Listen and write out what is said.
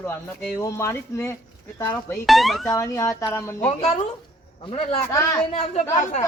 આમને કે એવો મારીશ ને કે તારો ભાઈ કે બચાવવાની હા તારા મનને કે. ફોન કરું હમણાં લાકડી લઈને આવજો પાછા.